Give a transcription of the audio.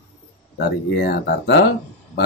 Dari turtle.